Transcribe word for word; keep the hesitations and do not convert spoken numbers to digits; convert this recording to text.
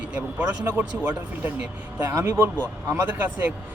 এবং পড়াশোনা করছি ওয়াটার ফিল্টার নিয়ে। তাই আমি বলবো, আমাদের কাছে।